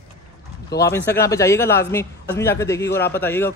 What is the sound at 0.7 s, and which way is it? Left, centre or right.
Speech, left.